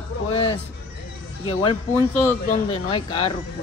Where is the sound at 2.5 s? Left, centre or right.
Centre.